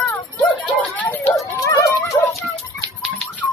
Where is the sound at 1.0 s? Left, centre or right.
Centre.